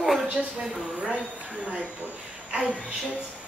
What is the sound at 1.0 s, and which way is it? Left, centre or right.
Speech, right.